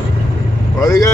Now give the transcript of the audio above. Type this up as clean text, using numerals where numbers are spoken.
Voilà les gars.